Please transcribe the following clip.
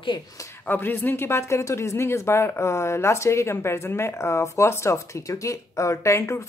okay, अब reasoning की बात करें तो रीजनिंग इस बार लास्ट ईयर के कंपैरिजन में of course tough थी, क्योंकि 10 to